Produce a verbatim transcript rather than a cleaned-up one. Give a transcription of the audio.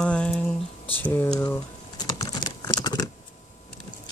One, two,